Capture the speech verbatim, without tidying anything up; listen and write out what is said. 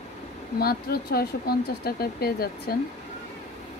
মাত্র ছয়শো পঞ্চাশ টাকায় পেয়ে যাচ্ছেন।